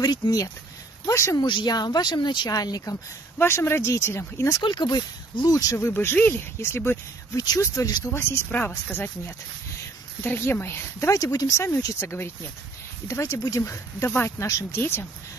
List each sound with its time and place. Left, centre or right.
0.0 s speech: left
1.0 s speech: left
1.4 s speech: left
3.3 s speech: left
4.6 s speech: left
5.5 s speech: left
6.1 s speech: left
6.6 s speech: left
7.3 s speech: left
8.1 s speech: left
13.1 s speech: left